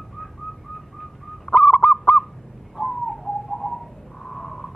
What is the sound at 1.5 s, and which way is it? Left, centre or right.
Goose, left.